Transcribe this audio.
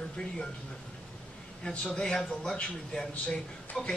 Video delivered. And so they have the luxury then to say, okay,